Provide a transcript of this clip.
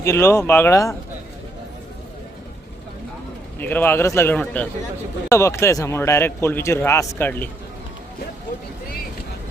Kilo बागडा. इकडे वागरच लागलं वाटतं. बघताय समोर डायरेक्ट कोलबीची रास काढली.